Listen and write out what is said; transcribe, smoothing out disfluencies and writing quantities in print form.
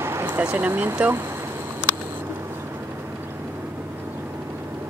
Estacionamiento.